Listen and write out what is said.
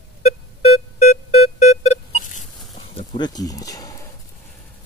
Tá por aqui, gente.